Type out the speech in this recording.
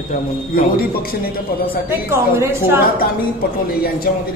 विरोधी पक्षनेता पदासाठी थोरात आणि पटोले यांच्यामध्ये.